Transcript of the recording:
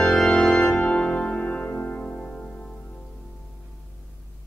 (no speech)